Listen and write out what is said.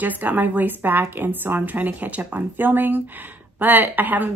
Just got my voice back, and so I'm trying to catch up on filming, but I haven't